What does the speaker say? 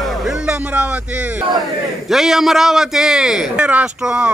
Build Amaravati, జై అమరావతి రాష్ట్రం.